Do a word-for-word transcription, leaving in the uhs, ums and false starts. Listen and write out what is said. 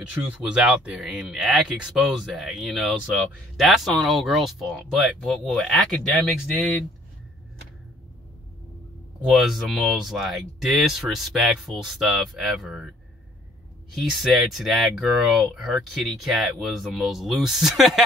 The truth was out there, and Ak exposed that, you know, so that's on old girl's fault. But what, what Akademiks did was the most, like, disrespectful stuff ever. He said to that girl, her kitty cat was the most loose.